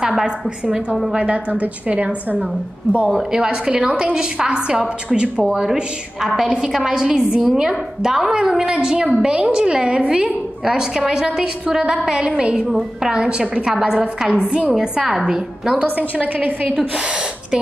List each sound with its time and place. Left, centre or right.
0.1 s a woman's voice: centre
1.1 s a woman's voice: right
3.1 s a woman's voice: centre
14.4 s a woman's voice: right
14.7 s a woman's voice: centre
15.8 s a woman's voice: right